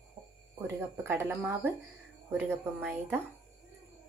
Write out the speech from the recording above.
1 cup കടലമാവ്, 1 cup മൈദ.